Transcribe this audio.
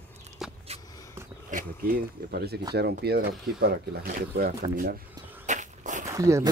Pues aquí me parece que echaron piedra aquí para que la gente pueda caminar. Bien.